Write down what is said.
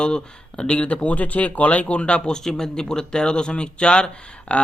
ডিগ্রিতে পৌঁছেছে। কলাইকুণ্ডা পশ্চিম মেদিনীপুরে 13.4।